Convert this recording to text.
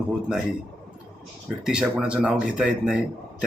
होत नाही. व्यक्तिशः कोणाचं नाव घेता येत नाही.